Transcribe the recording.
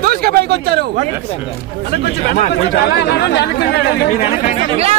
దూసుకు పైకి వచ్చారు.